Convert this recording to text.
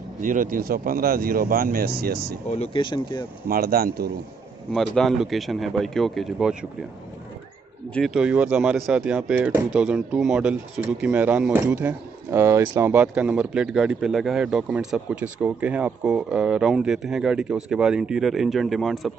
0315 092 80 80। और लोकेशन क्या है? मर्दान तुरु। मर्दान लोकेशन है भाई की। ओके जी, बहुत शुक्रिया जी। तो व्यूअर्स, हमारे साथ यहाँ पे 2002 मॉडल सुजुकी मेहरान मौजूद है। इस्लामाबाद का नंबर प्लेट गाड़ी पे लगा है, डॉक्यूमेंट सब कुछ इसके ओके हैं। आपको राउंड देते हैं गाड़ी के, उसके बाद interior, engine, demand सब।